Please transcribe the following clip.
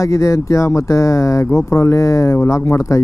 ಆಗಿದೆ ಅಂತೀಯ, ಮತ್ತು ಗೋಪುರಲ್ಲೇ ವ್ಲಾಗ್ ಮಾಡ್ತಾ.